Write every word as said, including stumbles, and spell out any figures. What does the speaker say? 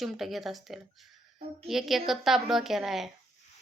चिमटं घेत असतील. एक एक ताप डोक्याला आहे.